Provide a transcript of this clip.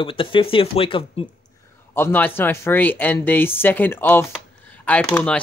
With the 50th week of 1993 and the 2nd of April.